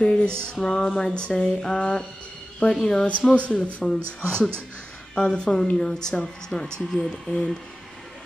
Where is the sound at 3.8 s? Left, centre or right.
Centre.